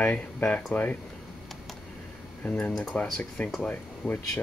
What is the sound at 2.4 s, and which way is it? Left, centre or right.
Speech, left.